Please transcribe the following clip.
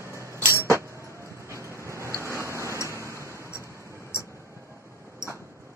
(no speech)